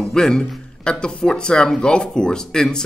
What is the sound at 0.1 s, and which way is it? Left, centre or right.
A man's voice, centre.